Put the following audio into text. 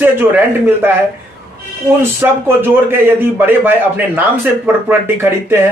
जो रेंट मिलता है, उन सब को जोड़ के यदि बड़े भाई अपने नाम से प्रॉपर्टी खरीदते हैं।